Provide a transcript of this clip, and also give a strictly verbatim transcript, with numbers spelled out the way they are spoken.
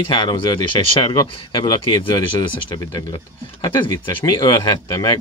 Három zöld és egy sárga, ebből a két zöld és az összes többi döglött. Hát ez vicces, mi ölhette meg?